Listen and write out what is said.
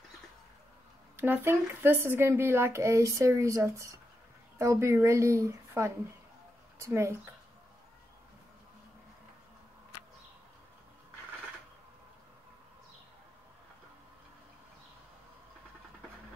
And I think this is going to be like a series that'll be really fun to make.